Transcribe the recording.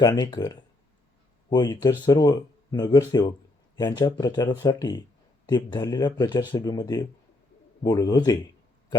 कानेकर व इतर सर्व नगरसेवक यांच्या प्रचारासाठी ते झालेल्या प्रचारसभेमध्ये बोलत होते.